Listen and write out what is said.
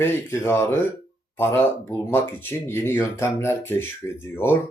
İktidarı para bulmak için yeni yöntemler keşfediyor.